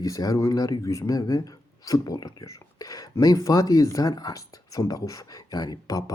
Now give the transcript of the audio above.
Bilgisayar oyunları, yüzme ve futboldur diyor. Mein Vater ist Zahnarzt von Beruf. Yani.